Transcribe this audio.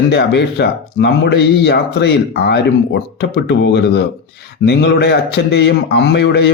എന്റെ അപേക്ഷ, നമ്മുടെ ഈ യാത്രയിൽ ആരും ഒറ്റപ്പെട്ടു പോകരുത്. നിങ്ങളുടെ അച്ഛന്റെയും അമ്മയുടെയും.